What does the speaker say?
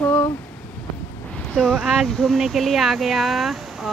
तो आज घूमने के लिए आ गया।